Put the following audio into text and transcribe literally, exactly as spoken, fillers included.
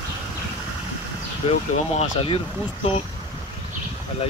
Veo que vamos a salir justo a la